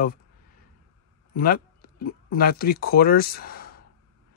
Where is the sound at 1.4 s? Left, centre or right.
Left.